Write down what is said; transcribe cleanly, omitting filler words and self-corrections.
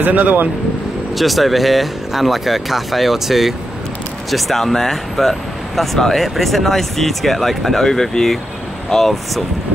There's another one just over here and like a cafe or two just down there, but that's about it. But it's a nice view to get like an overview of sort of